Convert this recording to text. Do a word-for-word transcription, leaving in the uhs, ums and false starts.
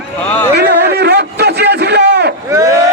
কিন্তু উনি রক্ত চেয়েছিল।